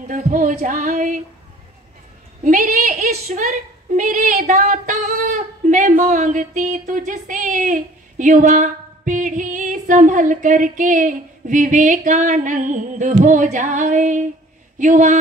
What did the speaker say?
हो जाए। मेरे ईश्वर मेरे दाता, मैं मांगती तुझसे, युवा पीढ़ी संभल करके विवेकानंद हो जाए। युवा।